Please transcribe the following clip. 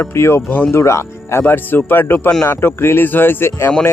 প্রিয় বন্ধুরা, এবার সুপার ডুপার নাটক রিলিজ হয়েছে এমন।